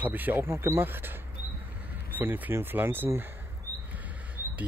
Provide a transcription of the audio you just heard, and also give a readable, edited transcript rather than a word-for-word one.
Habe ich hier auch noch gemacht von den vielen Pflanzen. Die